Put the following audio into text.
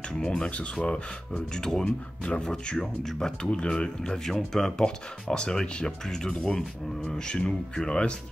Tout le monde, hein, que ce soit du drone, de la voiture, du bateau, de l'avion, peu importe. Alors c'est vrai qu'il y a plus de drones chez nous que le reste.